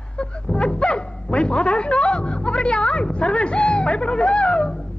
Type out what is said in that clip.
Akbar. My father? No, அவருடைய ஆள். சர்வேஷ், பயப்படாதே.